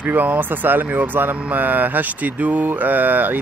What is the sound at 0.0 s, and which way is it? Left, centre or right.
Speech, right.